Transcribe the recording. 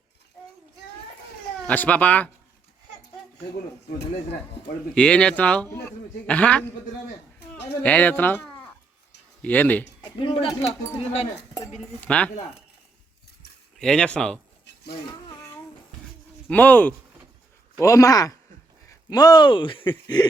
అశ్పాప, ఏం చేస్తున్నావు? ఆహా. ఏం చేస్తున్నావు? ఏంది? ఆ? ఏం చేస్తున్నావు? మో ఓమా మో.